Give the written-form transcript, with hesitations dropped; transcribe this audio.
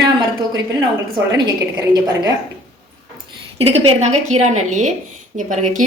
மருத்துவ குறிப்புன்னு நான் உங்களுக்கு சொல்கிறேன், நீங்கள் கேட்டுக்கிறீங்க. பாருங்கள், இதுக்கு பேர் தாங்க கீராநல்லி. இங்கே பாருங்கள்,